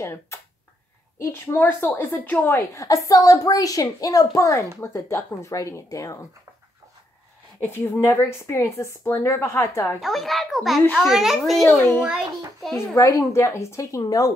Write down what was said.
Each morsel is a joy, a celebration in a bun. Look, the duckling's writing it down. If you've never experienced the splendor of a hot dog, we gotta go back. You should really. He's writing down. He's taking notes.